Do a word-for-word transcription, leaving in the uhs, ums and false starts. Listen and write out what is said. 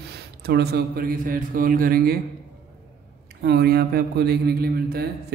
थोड़ा सा ऊपर की साइड स्क्रॉल करेंगे और यहाँ पे आपको देखने के लिए मिलता है।